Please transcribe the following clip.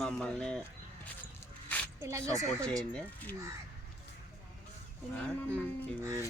మమ్మల్ని సపోర్ట్ చేయండి. ఇవి.